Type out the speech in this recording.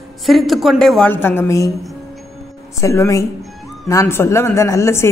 சிரித்துக்கொண்டே வாழ் தங்கமே. செல்வமே, நான் சொல்ல வந்த நல்ல செய்தி.